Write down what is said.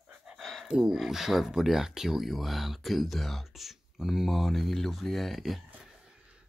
Oh, show everybody how cute you are. Look at that. On the morning, you lovely, ain't you?